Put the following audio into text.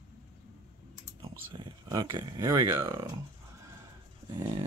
Don't save. Okay, here we go. And